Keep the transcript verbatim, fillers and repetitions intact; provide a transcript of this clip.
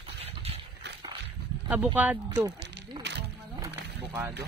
Avocado. Avocado.